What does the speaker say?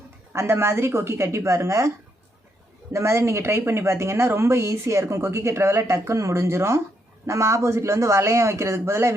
அந்த மாதிரி கொக்கி கட்டி பாருங்கள். இந்த மாதிரி நீங்கள் ட்ரை பண்ணி பார்த்தீங்கன்னா ரொம்ப ஈஸியாக இருக்கும். கொக்கி கட்டுற வேலை டக்குன்னு முடிஞ்சிடும். நம்ம ஆப்போசிட்டில் வந்து வளையம் வைக்கிறதுக்கு பதிலாக.